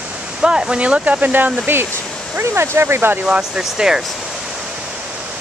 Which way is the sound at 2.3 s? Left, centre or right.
Right.